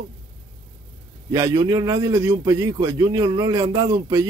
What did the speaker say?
Y a Junior nadie le dio un pellizco. A Junior no le han dado un pellizco.